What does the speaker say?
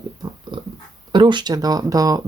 Ruszcie do